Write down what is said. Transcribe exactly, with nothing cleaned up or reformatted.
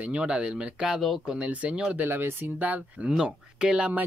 Señora del mercado, con el señor de la vecindad, no, que la